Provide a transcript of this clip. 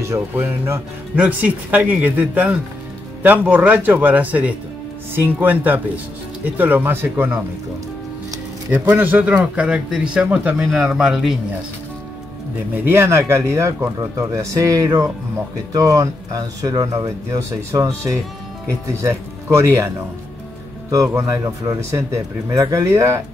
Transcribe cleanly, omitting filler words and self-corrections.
Yo. Bueno, no existe alguien que esté tan borracho para hacer esto. 50 pesos. Esto es lo más económico. Después nosotros nos caracterizamos también en armar líneas de mediana calidad con rotor de acero, mosquetón, anzuelo 92611, que este ya es coreano. Todo con nylon fluorescente de primera calidad.